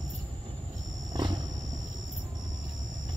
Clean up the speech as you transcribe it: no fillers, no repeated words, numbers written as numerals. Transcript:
(no speech)